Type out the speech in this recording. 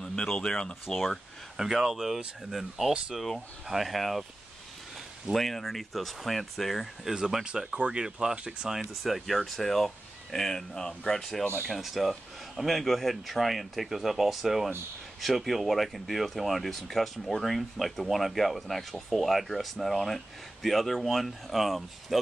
In the middle there on the floor. I've got all those, and then also I have laying underneath those plants there is a bunch of that corrugated plastic signs that say like yard sale and garage sale and that kind of stuff. I'm going to go ahead and try and take those up also and show people what I can do if they want to do some custom ordering, like the one I've got with an actual full address and that on it. The other one,